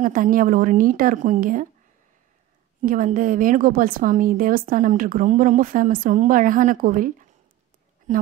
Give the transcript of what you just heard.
தண்ணி அவ்வளோ ஒரு நீட்டாக இருக்கும். இங்கே வந்து வேணுகோபால் சுவாமி தேவஸ்தானம் இருக்கு. ரொம்ப ரொம்ப ஃபேமஸ், ரொம்ப அழகான கோவில்.